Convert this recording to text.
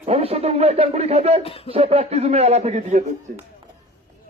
ভবিষ্যতে উমাই কেংকরি খাবে, সে প্র্যাকটিস উমায় এলা থেকে দিয়ে দিচ্ছে।